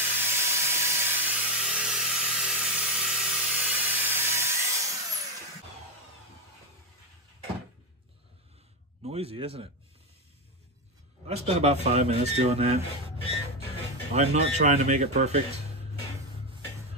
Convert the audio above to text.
Noisy, isn't it? I spent about 5 minutes doing that. I'm not trying to make it perfect.